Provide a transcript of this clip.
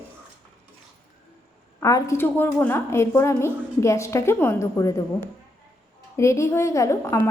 আর কিছু করব না, এরপর আমি গ্যাসটাকে বন্ধ করে দেবো। রেডি হয়ে গেল আমার।